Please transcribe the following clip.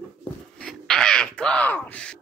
Ákos!